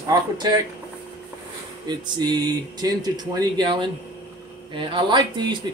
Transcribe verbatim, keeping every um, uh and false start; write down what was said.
Aquatech. It's the ten to twenty gallon, and I like these because